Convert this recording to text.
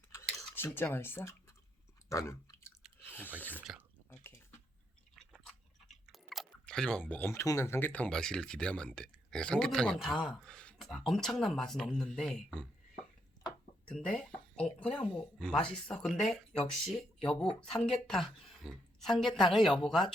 진짜 맛있어? 나는. 맛이 진짜. 오케이. 하지만 뭐 엄청난 삼계탕 맛을 기대하면 안 돼. 그냥 삼계탕이야. 모든 건 다 엄청난 맛은 없는데, 근데 그냥 뭐 맛있어. 근데 역시 여보 삼계탕을 여보가.